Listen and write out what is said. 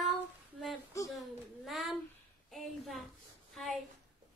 Met de naam Eva. Hij.